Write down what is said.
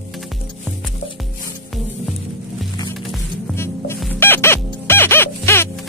(no speech)